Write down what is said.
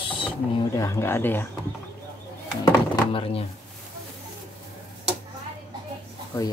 Ini udah nggak ada ya. Ini trimmernya. Oh iya.